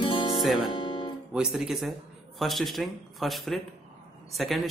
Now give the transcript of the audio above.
7, वो इस तरीके से है। First string first fret, second